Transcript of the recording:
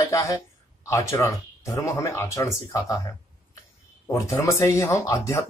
क्या है? आचरण। धर्म हमें आचरण सिखाता है और धर्म से ही हम आध्यात्म।